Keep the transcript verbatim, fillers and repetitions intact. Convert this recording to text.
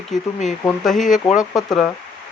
की तुम्ही कोणतंही एक ओळखपत्र.